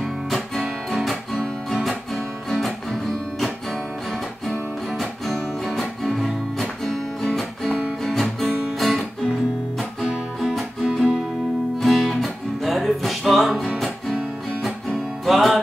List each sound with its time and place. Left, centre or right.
1.7 s guitar: centre
2.5 s music: centre
10.9 s music: centre
11.8 s music: centre
14.6 s music: centre